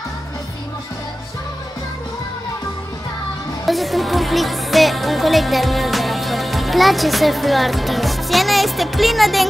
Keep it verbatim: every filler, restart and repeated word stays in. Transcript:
Am văzut în public pe un coleg de-al meu de la Fotbal. Îmi place să fiu artist. Scena este plină de